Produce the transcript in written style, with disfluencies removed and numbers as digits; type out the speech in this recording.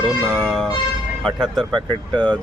78 packet.